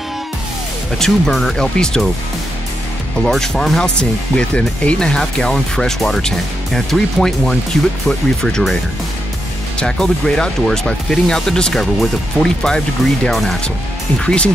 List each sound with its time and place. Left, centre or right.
0.9 s speech: centre
3.3 s speech: centre
4.0 s speech: left
9.8 s speech: centre
14.2 s speech: left